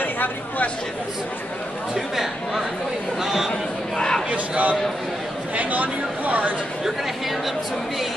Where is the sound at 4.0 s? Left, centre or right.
Centre.